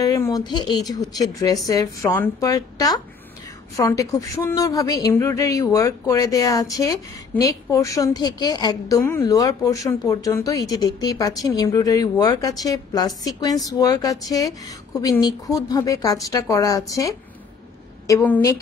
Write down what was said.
মধ্যে এই যে হচ্ছে ড্রেসের ফ্রন্ট পার্টটা, ফ্রন্টে খুব সুন্দরভাবে এমব্রয়ডারি ওয়ার্ক করে দেয়া আছে। নেক পোর্শন থেকে একদম লোয়ার পোর্শন পর্যন্ত এই যে দেখতেই পাচ্ছেন এমব্রয়ডারি ওয়ার্ক আছে, plus sequence work আছে, খুবই নিখুঁতভাবে কাজটা করা আছে। এবং নেক